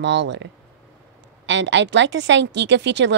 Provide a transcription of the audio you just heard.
Smaller. And I'd like to thank Gigafuture